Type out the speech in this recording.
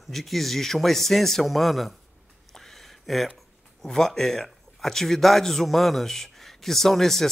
De que existe uma essência humana, atividades humanas que são necessárias.